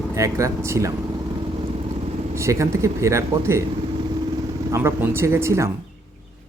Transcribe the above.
এক রাত ছিলাম। সেখান থেকে ফেরার পথে আমরা পৌঁছে গেছিলাম।